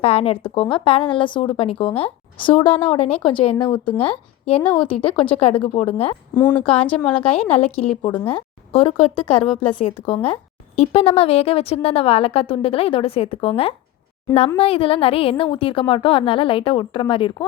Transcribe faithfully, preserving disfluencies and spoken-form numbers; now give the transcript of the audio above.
Pan எடுத்துக்கோங்க. பேனை நல்லா சூடு பண்ணிக்கோங்க. சூடான உடனே கொஞ்சம் எண்ணெய் ஊற்றுங்க. எண்ணெய் ஊற்றிட்டு கொஞ்சம் கடுகு போடுங்க. மூணு காஞ்ச மிளகாயை நல்லா கிள்ளி போடுங்க. ஒரு கொத்து கருவேப்பிலை சேர்த்துக்கோங்க. இப்போ நம்ம வேக வச்சுருந்த அந்த வாழைக்காய் துண்டுகளை இதோட சேர்த்துக்கோங்க. நம்ம இதில் நிறைய எண்ணெய் ஊற்றிருக்க மாட்டோம், அதனால லைட்டாக ஒட்டுற மாதிரி இருக்கும்.